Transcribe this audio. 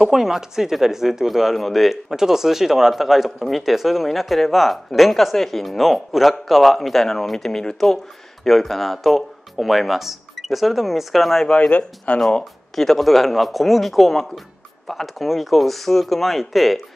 そこに巻きついてたりするってことがあるので、ちょっと涼しいところ、暖かいところ見て、それでもいなければ電化製品の裏側みたいなのを見てみると良いかなと思います。でそれでも見つからない場合で、聞いたことがあるのは小麦粉をまく。バーッと小麦粉を薄くまいて。